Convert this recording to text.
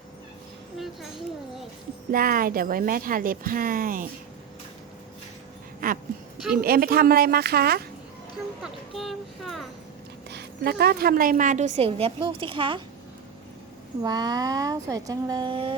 แม่ทาให้หนูเลย ได้เดี๋ยวไว้แม่ทาเล็บให้ อ่ะอิ่มเอมไปทำอะไรมาคะ ทำปัดแก้มค่ะ แล้วก็ทำอะไรมาดูสิวเล็บลูกสิคะ ว้าว สวยจังเล